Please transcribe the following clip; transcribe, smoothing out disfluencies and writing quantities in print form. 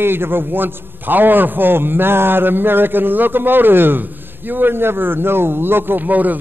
Of a once powerful, mad American locomotive. You were never no locomotive.